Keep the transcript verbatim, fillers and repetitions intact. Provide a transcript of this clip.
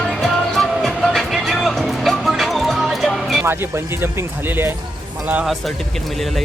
माझी bungee jumping झालेली आहे. मला हा सर्टिफिकेट मिळालेला आहे.